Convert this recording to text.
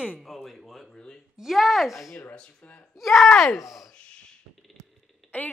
Oh wait, what? Really? Yes! I can get arrested for that? Yes! Oh shit. And you